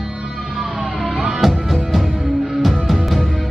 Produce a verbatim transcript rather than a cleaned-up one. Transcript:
(no speech)